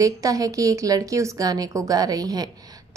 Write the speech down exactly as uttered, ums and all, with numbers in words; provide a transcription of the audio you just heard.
देखता है कि एक लड़की उस गाने को गा रही है।